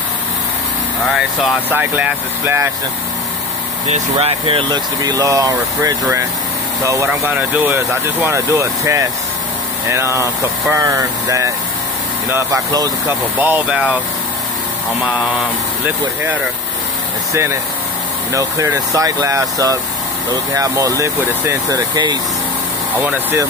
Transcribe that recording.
All right, so our sight glass is flashing. This rack here looks to be low on refrigerant. So what I'm gonna do is I just wanna do a test and confirm that, you know, if I close a couple ball valves on my liquid header and send it, you know, clear the sight glass up so we can have more liquid to send to the case. I wanna see if